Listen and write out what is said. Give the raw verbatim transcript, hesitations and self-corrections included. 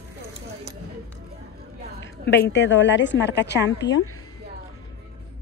veinte dólares, marca Champion.